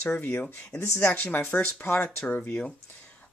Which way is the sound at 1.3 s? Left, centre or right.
Left.